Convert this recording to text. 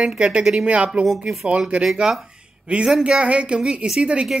Category में आप लोगों की फॉल करेगा। रीज़न क्या है, क्योंकि इसी तरीके।